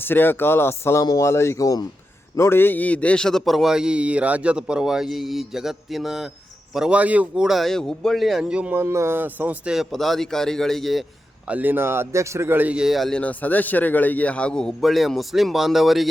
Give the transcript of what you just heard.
ಶ್ರೀ ಅಕಾಲ್, ಅಸ್ಸಲಾಮು ಅಲೈಕುಮ್. ನೋಡಿ, ಈ ದೇಶದ ಪರವಾಗಿ, ಈ ರಾಜ್ಯದ ಪರವಾಗಿ, ಈ ಜಗತ್ತಿನ ಪರವಾಗಿಯೂ ಕೂಡ ಈ ಹುಬ್ಬಳ್ಳಿ ಅಂಜುಮನ್ ಸಂಸ್ಥೆಯ ಪದಾಧಿಕಾರಿಗಳಿಗೆ, ಅಲ್ಲಿನ ಅಧ್ಯಕ್ಷರುಗಳಿಗೆ, ಅಲ್ಲಿನ ಸದಸ್ಯರುಗಳಿಗೆ ಹಾಗೂ ಹುಬ್ಬಳ್ಳಿಯ ಮುಸ್ಲಿಂ ಬಾಂಧವರಿಗೆ.